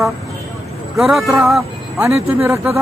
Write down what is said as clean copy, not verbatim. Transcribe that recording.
करत राहा आणि तुम्ही रक्तदान.